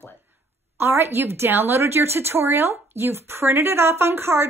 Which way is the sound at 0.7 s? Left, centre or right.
Right.